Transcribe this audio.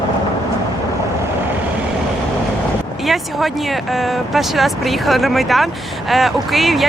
Я сьогодні перший раз приїхала на Майдан у Київ. Я